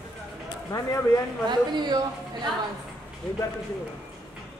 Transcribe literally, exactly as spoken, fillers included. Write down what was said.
Ma'am यहाँ भैया Happy New Year in advance. एक बार पीछे।